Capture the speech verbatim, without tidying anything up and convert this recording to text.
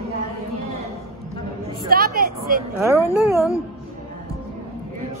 Stop it, Sydney. I don't know.